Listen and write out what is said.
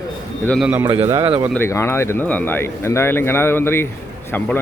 ഇതൊന്നും നമ്മുടെ ഗതാഗത മന്ത്രി കാണാതിരുന്നത് നന്നായി. എന്തായാലും ഗതാഗത മന്ത്രി ശമ്പളം.